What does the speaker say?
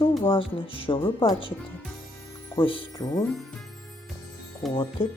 Уважно, що ви бачите? Костюм, котик.